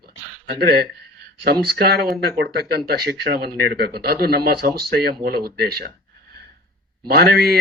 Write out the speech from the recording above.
ಅಂದ್ರೆ ಸಂಸ್ಕಾರವನ್ನ ಕೊಡ್ತಕ್ಕಂಥ ಶಿಕ್ಷಣವನ್ನು ನೀಡಬೇಕು ಅಂತ ಅದು ನಮ್ಮ ಸಂಸ್ಥೆಯ ಮೂಲ ಉದ್ದೇಶ. ಮಾನವೀಯ.